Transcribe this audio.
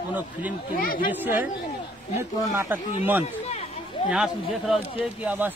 कोनो फिल्म के दृश्य है, नहीं कोनो नाटक के मंच। यहाँ से देख रहल छियै कि।